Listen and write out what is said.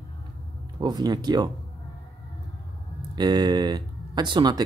Vou vir aqui, ó. Adicionar.